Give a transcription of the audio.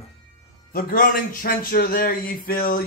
The groaning trencher there ye fill,